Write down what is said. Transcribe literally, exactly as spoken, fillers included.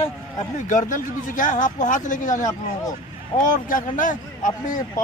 अपनी गर्दन के पीछे क्या है, आपको हाथ लेके जाना है आप लोगों को। और क्या करना है, अपने।